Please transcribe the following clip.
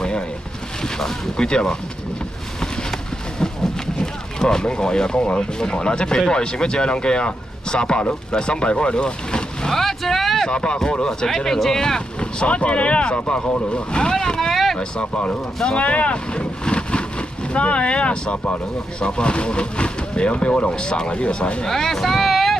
影的，啊，几点啊？好啊，免看伊啊，讲啊，免讲看。来，这皮带是想欲食的人价啊，300落，来300块落啊。300块落啊，真正落啊，300落，300块落啊。来300落啊，两个啊，三个啊， 300落啊，300块落，袂晓买我拢送啊，你就知影。